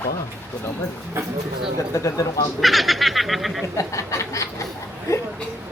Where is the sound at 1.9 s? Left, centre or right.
Left.